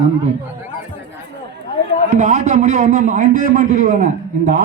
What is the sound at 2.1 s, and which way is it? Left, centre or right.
A man's voice, right.